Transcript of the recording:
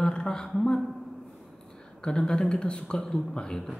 Rahmat. Kadang-kadang kita suka lupa itu.